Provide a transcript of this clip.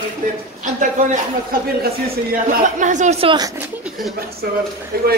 عندك هون أحمد خبير غسيل سيارات. ما صور سواخ. أيوه.